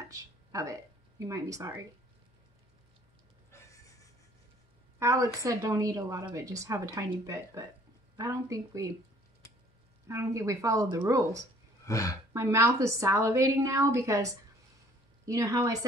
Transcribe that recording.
Of it. You might be sorry. Alex said don't eat a lot of it, just have a tiny bit, but I don't think we followed the rules. My mouth is salivating now because you know how I said